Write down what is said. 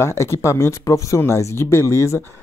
Equipamentos profissionais de beleza.